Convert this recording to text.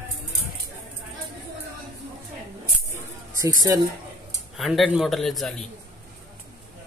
6L 100 মডেলের জালি।